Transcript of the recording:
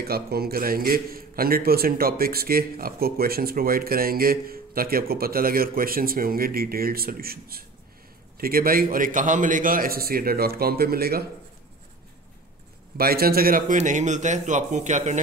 आपको हम कराएंगे 100% टॉपिक्स के आपको क्वेश्चंस प्रोवाइड कराएंगे ताकि आपको पता लगे, और क्वेश्चंस में होंगे डिटेल्ड सॉल्यूशंस। ठीक है भाई, और ये कहाँ मिलेगा? sscadda.com पे मिलेगा। बाई चांस अगर आपको ये नहीं मिलता है तो आपको क्या करना है,